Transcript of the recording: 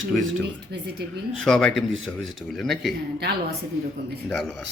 Vegetable. Vegetable. সব item দিচ্ছ ভেজিটেবলের নাকি? হ্যাঁ, ডালও আছে দুই রকমের। ডালও আছে।